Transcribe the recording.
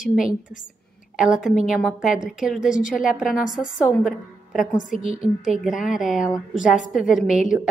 Sentimentos. Ela também é uma pedra que ajuda a gente a olhar para a nossa sombra, para conseguir integrar ela. O jaspe vermelho.